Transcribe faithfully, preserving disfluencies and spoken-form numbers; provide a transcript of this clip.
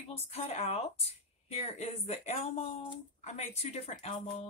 Cut out. Here is the Elmo. I made two different Elmos.